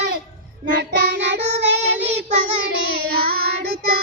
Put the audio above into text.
ನಟ್ಟ ನಡುವೆಯಲ್ಲಿ ಪಗಡೆ ಆಡುತ್ತಾರೆ.